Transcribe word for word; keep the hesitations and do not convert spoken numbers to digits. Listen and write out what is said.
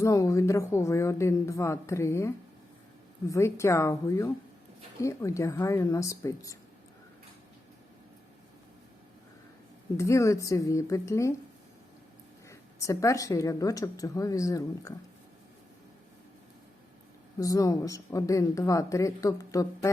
Знову відраховую один, два, три, витягую і одягаю на спицю. Дві лицеві петлі. Це перший рядочок цього візерунка. Знову ж один, два, три, тобто